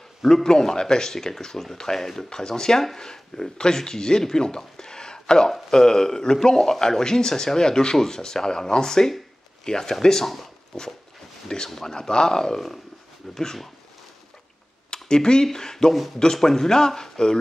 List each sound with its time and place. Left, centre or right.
0.2 s speech: centre
11.4 s speech: centre
14.9 s a sound: centre
15.4 s speech: centre